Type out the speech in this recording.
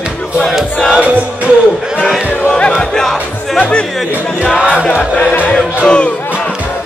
For yourself.